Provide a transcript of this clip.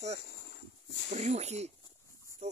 Брюхи.